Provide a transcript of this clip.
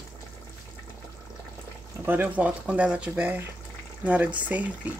Agora eu volto quando ela tiver na hora de servir.